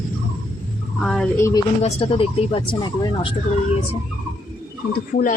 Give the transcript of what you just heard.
আর এই বেগুন গাছটা তো দেখতেই পাচ্ছেন একেবারে নষ্ট করে দিয়েছে, কিন্তু ফুল।